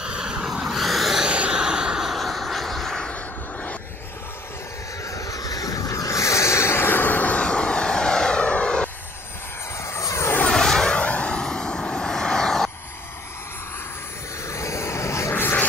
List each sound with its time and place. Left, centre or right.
0.0 s vehicle: centre
1.2 s vehicle: right
2.0 s vehicle: centre
5.9 s vehicle: left; by 8.8 s centre
9.8 s vehicle: left
10.5 s aircraft: centre
11.0 s vehicle: left; by 12.7 s centre
14.5 s vehicle: left